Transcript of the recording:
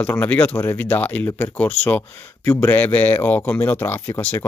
Altro navigatore vi dà il percorso più breve o con meno traffico a seconda.